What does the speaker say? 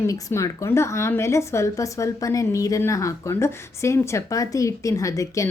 Mix ಮಾಡಿಕೊಂಡು ಆಮೇಲೆ ಸ್ವಲ್ಪ ಸ್ವಲ್ಪನೇ ನೀರನ್ನು ಹಾಕ್ಕೊಂಡು ಸೇಮ್ ಚಪಾತಿ ಹಿಟ್ಟಿನ ಹದಕ್ಕೆ.